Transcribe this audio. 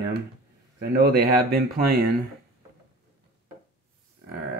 I know they have been playing. All right.